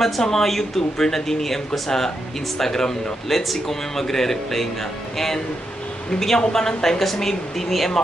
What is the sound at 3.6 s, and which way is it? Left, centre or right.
A man's voice, centre.